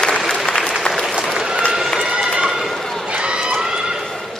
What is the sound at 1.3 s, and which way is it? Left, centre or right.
Run, centre.